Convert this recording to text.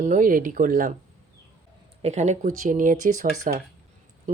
Ready করলাম। এখানে কুচিয়ে নিয়েছি শসা।